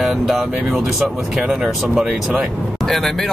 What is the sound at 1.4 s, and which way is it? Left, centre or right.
Speech, centre.